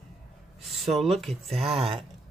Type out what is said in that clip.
So look at that.